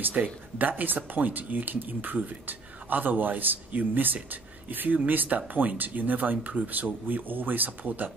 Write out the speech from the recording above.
Mistake, that is a point you can improve it. Otherwise, you miss it. If you miss that point, you never improve. So we always support that.